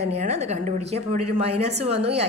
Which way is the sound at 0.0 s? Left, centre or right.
Right.